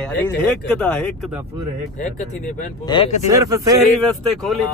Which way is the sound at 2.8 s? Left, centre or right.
Centre.